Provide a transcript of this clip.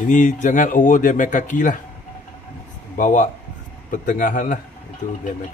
Ini jangan over dia punya kaki lah. Bawa pertengahan lah. Itu dia punya.